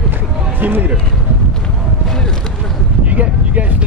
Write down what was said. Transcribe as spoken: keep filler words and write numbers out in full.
Team leader. You get you guys.